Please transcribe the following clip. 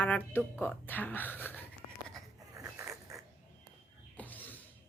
মারাত্মক কথা।